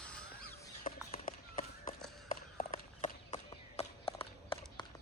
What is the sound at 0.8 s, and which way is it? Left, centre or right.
Run, centre.